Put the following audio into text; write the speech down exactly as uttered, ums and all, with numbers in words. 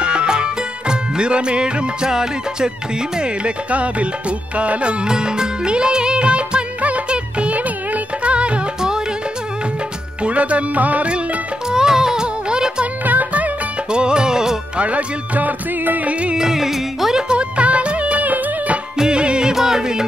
നിറമേഴും ചാലിച്ചെത്തി മേലെക്കാവിൽ പൂക്കാലം. നിലയേഴായി പന്തൽ കെട്ടി വേളിക്കാരോ പോരുന്നു. പുഴതന്മാറിൽ ഓ ഒരു പൊന്നാമ്പൽ, ഓ അഴകിൽ ചാർത്തി ഒരു പൂത്താലി. ഈ വാഴ്വിൻ.